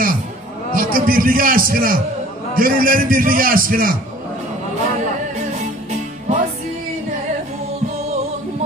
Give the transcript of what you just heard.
Hakkın birliği aşkına, gönüllerin birliği aşkına. Hazine.